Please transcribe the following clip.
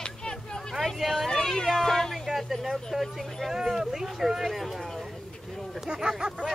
All right, Dylan, here you go. Carmen got the no coaching from the bleachers memo.